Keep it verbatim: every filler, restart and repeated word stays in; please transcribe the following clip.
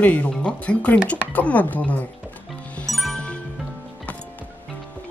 일 호인가? 생크림 조금만 더 넣어야겠다.